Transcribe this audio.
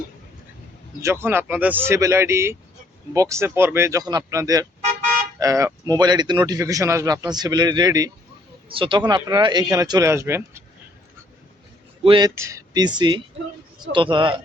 যখন আপনাদের several ID বক্সে পড়বে, যখন আপনাদের মোবাইল আইডিতে নোটিফিকেশন আসবে আপনার civil ID ready, so তখন আপনারা এইখানে চলে আসবেন কুয়েত পিসি তথা।